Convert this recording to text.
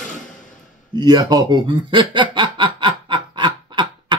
Yo, man.